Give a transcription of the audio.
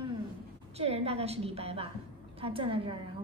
这人大概是李白吧，他站在这儿，然后。